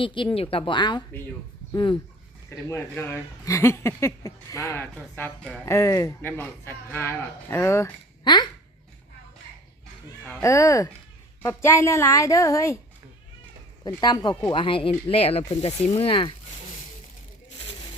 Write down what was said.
กินอยู่กับบ่เอา มีอยู่ อืม ก็ได้เมื่อพี่น้องเอ้ยมาโทรศัพท์ก็ เออ แม่มองสัตว์หายว่ะ เออ ฮะ เออ ขอบใจหลายๆเด้อเฮ้ยเพิ่นตำข้าวคั่วให้แล้วแล้วเพิ่นก็สิเมื่อ